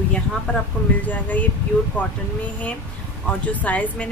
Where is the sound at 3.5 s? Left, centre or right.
Centre.